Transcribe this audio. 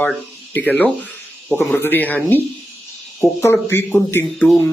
వాటికలో ఒక మృతదేహాన్ని కుక్కలు పీక్కుని తింటూ.